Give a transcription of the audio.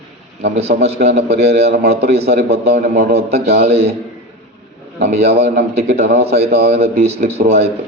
ನಮಗೆ ಸಮಸ್ಯೆಗಳನ್ನು ಪರಿಹಾರ ಯಾರು ಮಾಡ್ತಾರೋ ಈ ಸಾರಿ ಬದಲಾವಣೆ ಮಾಡುವಂಥ ಗಾಳಿ ನಮಗೆ ಯಾವಾಗ ನಮ್ಮ ಟಿಕೆಟ್ ಅನೌನ್ಸ್ ಆಯಿತು ಆವಾಗಿಂದ ಬೀಸ್ಲಿಕ್ಕೆ ಶುರು ಆಯಿತು.